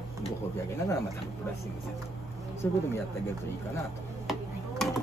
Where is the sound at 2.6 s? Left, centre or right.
Centre.